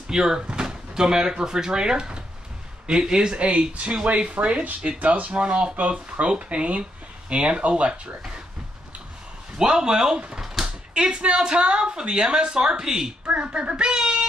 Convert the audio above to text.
Your Dometic refrigerator. It is a two-way fridge. It does run off both propane and electric. Well, it's now time for the MSRP.